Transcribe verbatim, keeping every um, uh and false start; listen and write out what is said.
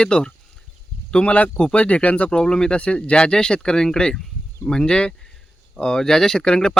तर तुम्हाला खूपच ढेकळ्यांचा प्रॉब्लेम येत असेल, ज्या ज्या शेतकऱ्यांकडे म्हणजे ज्या ज्या शेतकऱ्यांकडे.